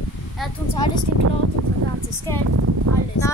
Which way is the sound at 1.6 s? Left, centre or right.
Right.